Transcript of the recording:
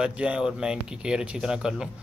बच जाएँ और मैं इनकी केयर अच्छी तरह कर लूँ।